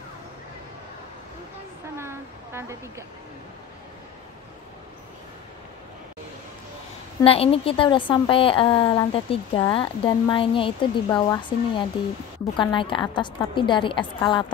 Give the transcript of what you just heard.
Sana, lantai 3. Nah, ini kita udah sampai lantai 3 dan mainnya itu di bawah sini ya, bukan naik ke atas tapi dari eskalator.